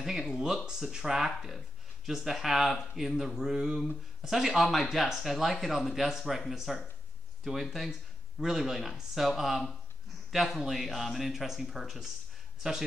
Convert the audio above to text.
I think it looks attractive just to have in the room, especially on my desk. I like it on the desk where I can just start doing things. Really, really nice. So definitely an interesting purchase, especially.